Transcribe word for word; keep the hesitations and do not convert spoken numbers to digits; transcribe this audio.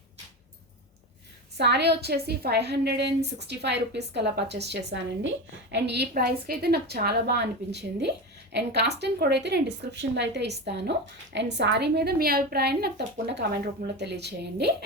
Sorry వచ్చేసి five hundred and sixty five రూపీస్కి అలా పర్చేస్ చేశానండి. అండ్ ఈ ప్రైస్కి అయితే నాకు చాలా బాగా అనిపించింది. And cost and కూడా అయితే నేను డిస్క్రిప్షన్లో అయితే ఇస్తాను. అండ్ సారీ మీద మీ అభిప్రాయాన్ని నాకు తప్పకుండా కామెంట్ రూపంలో తెలియచేయండి.